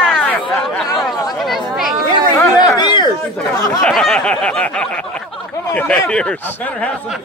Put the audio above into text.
Look at his face. Henry, you have ears. Come on, man. Ears. I better have some.